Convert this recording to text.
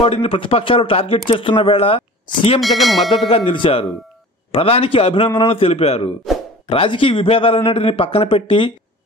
మోడీని ప్రతిపక్షాలు టార్గెట్ చేస్తున్న వేళ సీఎం జగన్ మద్దతుగా నిలిచారు. ప్రధానికి అభినందనలు తెలిపారు. రాజకీయ విభేదాలన్నింటినీ పక్కన పెట్టి.